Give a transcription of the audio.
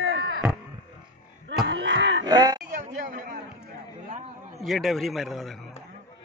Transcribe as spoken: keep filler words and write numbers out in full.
ଇଏ ଡେଭରି ମାରିଦେବା ଦେଖ।